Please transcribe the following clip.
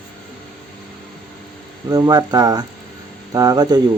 เริ่มวาดตา ตาก็จะอยู่